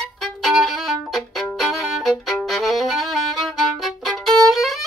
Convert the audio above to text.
(no speech)